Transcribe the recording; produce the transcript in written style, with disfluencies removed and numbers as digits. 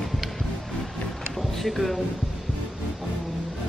지금.